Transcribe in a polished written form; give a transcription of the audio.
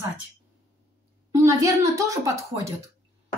Наверное, тоже подходят.